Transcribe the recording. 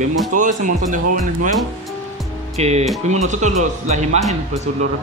Vemos todo ese montón de jóvenes nuevos que fuimos nosotros las imágenes, pues los.